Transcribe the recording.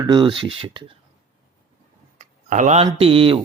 శిష్యుడు. అలాంటి.